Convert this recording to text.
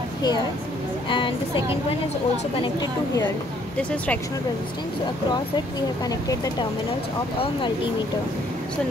here, and the second one is also connected to here. This is fractional resistance. So across it we have connected the terminals of a multimeter. So